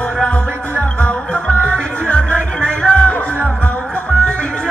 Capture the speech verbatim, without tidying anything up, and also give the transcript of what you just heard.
เราไปเชื่อเขาทำไม ไปเชื่อใครที่ไหนเล่า ไปเชื่อเขาทำไม ไปเชื่อ